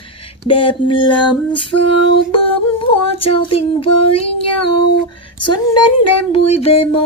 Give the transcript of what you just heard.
Đẹp làm sao bướm hoa trao tình với nhau, xuân đến đem vui về.